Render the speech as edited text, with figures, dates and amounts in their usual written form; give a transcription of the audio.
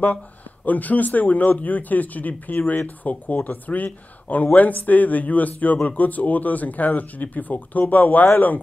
On Tuesday, we note UK's GDP rate for quarter three. On Wednesday, the US durable goods orders and Canada's GDP for October, while on